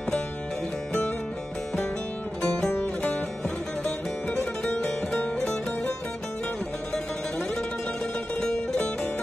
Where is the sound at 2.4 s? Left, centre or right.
Left.